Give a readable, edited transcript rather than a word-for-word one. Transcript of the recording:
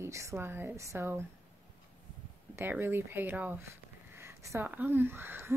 Each slide, so that really paid off. So I'm